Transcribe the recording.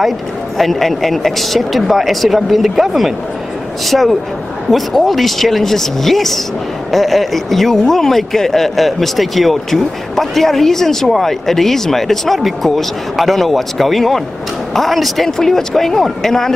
And accepted by SA Rugby and the government. So with all these challenges, yes, you will make a mistake here or two, but there are reasons why it is made. It's not because I don't know what's going on. I understand fully what's going on, and I